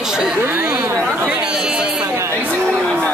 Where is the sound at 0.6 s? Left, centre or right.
Right.